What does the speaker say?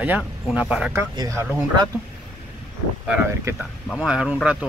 Allá, una para acá y dejarlos un rato para ver qué tal. Vamos a dejar un rato.